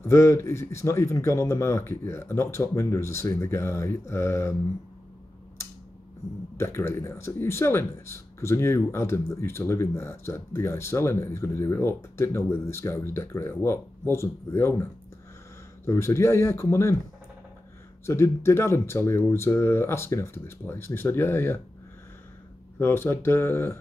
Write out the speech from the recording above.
I've heard it's not even gone on the market yet. I knocked on windows and seen the guy decorating it. I said, are you selling this? Because I knew Adam that used to live in there said the guy's selling it and he's going to do it up. Didn't know whether this guy was a decorator or what. Wasn't with the owner. So we said, yeah, come on in. So did Adam tell you I was asking after this place? And he said, yeah. So I said,